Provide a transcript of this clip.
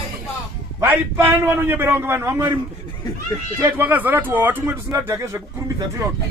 Vari pano vanonyebera kunge vanhu vaMwari. Tete kwakazara tuwawa tumwe tusingadhake zvekukurumidza tuyo.